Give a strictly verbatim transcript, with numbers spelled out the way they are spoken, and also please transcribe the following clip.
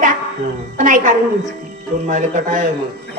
हं. पण नाही काढून घ्यायची. दोन मायले कटाय आहे मग.